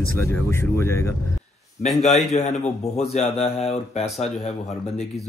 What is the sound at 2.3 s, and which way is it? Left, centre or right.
Speech, left.